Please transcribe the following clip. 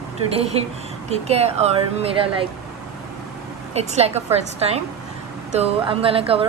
Today, ठीक है, और मेरा like it's like a first time, तो I am gonna cover.